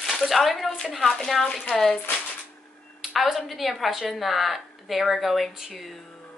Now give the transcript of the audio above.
Which I don't even know what's gonna happen now because I was under the impression that they were going to